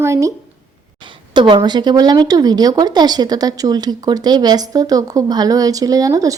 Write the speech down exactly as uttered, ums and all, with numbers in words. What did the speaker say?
হয়নি। তো বর্মশাইকে বললাম একটু ভিডিও করতে, আর সে তো তার চুল ঠিক করতেই ব্যস্ত। তো খুব ভালো হয়েছিল জানো তো।